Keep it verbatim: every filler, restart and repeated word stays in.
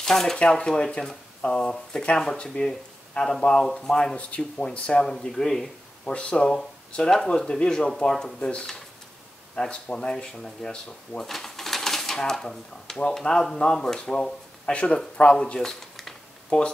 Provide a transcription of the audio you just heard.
Kind of calculating uh, the camber to be at about minus two point seven degree or so. So that was the visual part of this explanation, I guess, of what happened. Well, now the numbers. Well, I should have probably just posted.